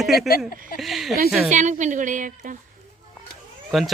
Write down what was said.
కొంచెం శనగపిండి కూడా వేయక్క. కొంచెం.